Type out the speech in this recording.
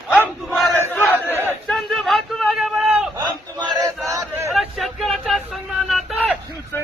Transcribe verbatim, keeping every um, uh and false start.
हम तुम्हारे साथ हैं. चंदू भाऊ, तुम आगे बढ़ो. हम तुम्हारे साथ हैं. अरे, शेतकऱ्याच्या सन्मानार्थ.